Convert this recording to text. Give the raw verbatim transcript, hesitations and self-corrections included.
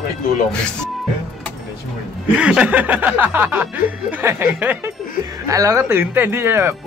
รูลม ไม่ได้ช่วย ไอเราก็ตื่นเต้นที่จะแบบ